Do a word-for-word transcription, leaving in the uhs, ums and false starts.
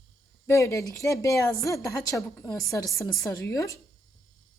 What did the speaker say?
Böylelikle beyazı daha çabuk sarısını sarıyor.